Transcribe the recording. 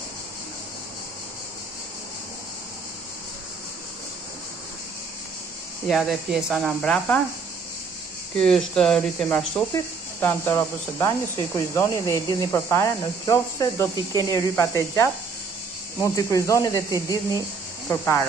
Ja dhe pjesa nga mbrapa. Ky është rrypi i marsupit, të anë të rrobës së banjës, që i kryqëzoni dhe i lidhni përpara, në qoftë se do t'i keni rrypat e gjatë, mund t'i kryqëzoni dhe t'i lidhni përpara.